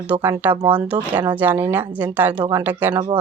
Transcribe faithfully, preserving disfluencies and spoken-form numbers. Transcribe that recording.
দোকানটা বন্ধ কেন জানি না যে তার দোকানটা কেন বন্ধ।